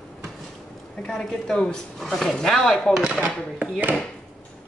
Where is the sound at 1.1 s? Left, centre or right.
Centre.